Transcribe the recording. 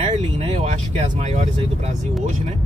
Merlin, né? Eu acho que é as maiores aí do Brasil hoje, né?